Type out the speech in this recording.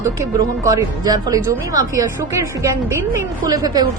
পদক্ষেপ গ্রহণ করেন, যার ফলে জমি মাফিয়া সুকেশ গ্যাং দিন দিন ফুলে ফেপে উঠছে।